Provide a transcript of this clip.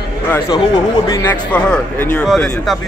All right, so who would be next for her, in your opinion? There's a